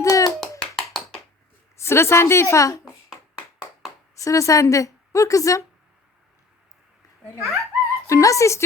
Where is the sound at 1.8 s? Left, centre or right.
Left.